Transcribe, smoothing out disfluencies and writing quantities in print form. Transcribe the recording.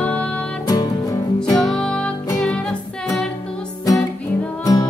Yo quiero ser tu servidor.